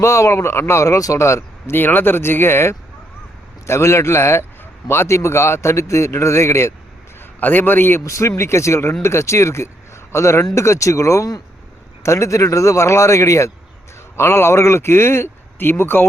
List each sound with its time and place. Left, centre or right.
0.0 s speech: left
1.7 s speech: left
7.2 s a man's voice: left
8.0 s a man's voice: left